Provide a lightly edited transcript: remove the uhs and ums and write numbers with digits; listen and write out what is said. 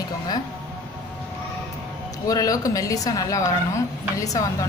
பண்ணிக்கோங்க. ஓரளவுக்கு மெல்லிசாக நல்லா வரணும். மெல்லிசாக வந்தோடனே.